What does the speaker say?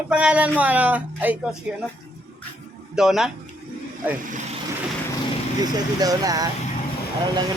Ang pangalan mo ano? Ay, ikaw si ano? Donna? Ay. Hindi siya si Donna, ha? Ano lang.